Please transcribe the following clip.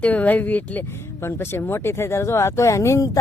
વાવી એટલે. પણ પછી મોટી થઈ ત્યારે જો આ તો આ નીંદતા.